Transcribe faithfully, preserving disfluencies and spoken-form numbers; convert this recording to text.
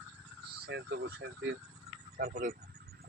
সেচ দেবো, সেচ দিয়ে তারপরে।